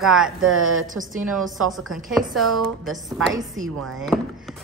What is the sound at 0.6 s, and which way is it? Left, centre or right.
Speech, right.